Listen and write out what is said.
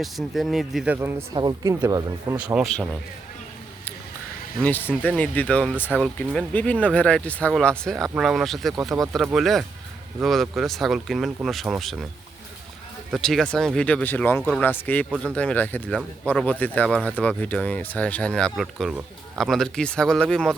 নিশ্চিন্তে নির্দ্বিধাদ্বন্দ্বে ছাগল কিনতে পারবেন, কোনো সমস্যা নেই। নিশ্চিন্তে নির্দ্বিধাদ্বন্দ্বে ছাগল কিনবেন। বিভিন্ন ভ্যারাইটি ছাগল আছে, আপনারা ওনার সাথে কথাবার্তা বলে যোগাযোগ করে ছাগল কিনবেন, কোনো সমস্যা নেই। তো ঠিক আছে, আমি ভিডিও বেশি লং করবো না, আজকে এই পর্যন্ত আমি রেখে দিলাম। পরবর্তীতে আবার হয়তো বা ভিডিও আমি শাইনে আপলোড করব। আপনাদের কি ছাগল লাগবে?